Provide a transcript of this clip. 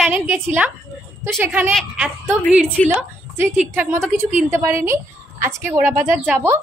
Planet গেছিলাম, তো সেখানে এত ভিড় ছিল যে ঠিকঠাক মতো কিছু কিনতে পারিনি। আজকে গোরাবাজার যাব।